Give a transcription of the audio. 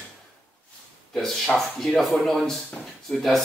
Das schafft jeder von uns, sodass